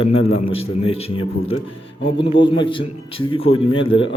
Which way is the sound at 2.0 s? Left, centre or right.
Left.